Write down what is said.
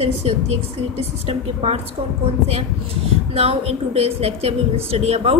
तरह से होती है, एक्सक्रीटरी सिस्टम के पार्ट्स कौन कौन से हैं। Now in today's lecture we will study about।